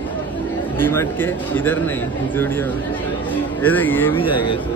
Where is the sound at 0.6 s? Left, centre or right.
Centre.